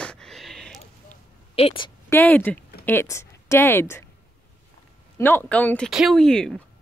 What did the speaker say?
It's dead. It's dead. Not going to kill you.